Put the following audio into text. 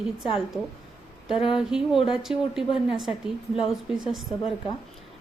चालतो. तर ही वडाची ओटी भरण्यासाठी ब्लाऊज पीस असतं बरं का.